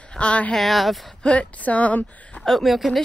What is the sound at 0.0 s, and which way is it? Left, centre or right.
Speech, left.